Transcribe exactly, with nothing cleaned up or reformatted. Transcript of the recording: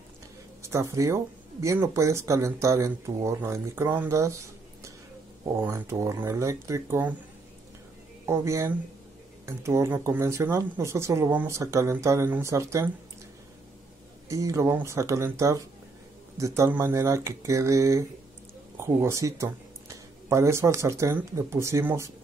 Está frío, bien lo puedes calentar en tu horno de microondas o en tu horno eléctrico o bien en tu horno convencional. Nosotros lo vamos a calentar en un sartén y lo vamos a calentar de tal manera que quede jugosito. Para eso al sartén le pusimos